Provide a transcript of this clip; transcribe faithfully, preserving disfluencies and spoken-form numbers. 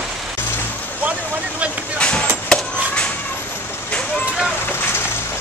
Wani wani.